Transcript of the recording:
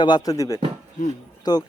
বাচ্চা দিবে। তো।